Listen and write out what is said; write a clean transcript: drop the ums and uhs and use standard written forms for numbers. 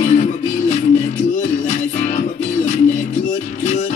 I'ma be living that good life. I'ma be living that good, good.